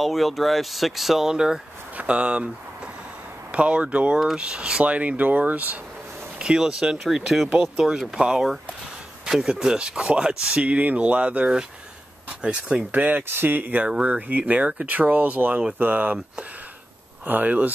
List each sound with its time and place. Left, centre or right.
0.0 s speech: centre; by 2.5 s right
3.5 s speech: right
6.4 s speech: centre
12.9 s speech: right
17.3 s speech: right